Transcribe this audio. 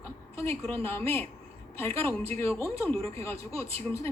선생님 그런 다음에 발가락 움직이려고 엄청 노력해가지고 지금 선생님.